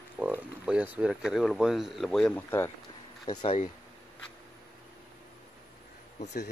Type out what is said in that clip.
Voy a subir aquí arriba, les voy a mostrar. Es ahí. No sé si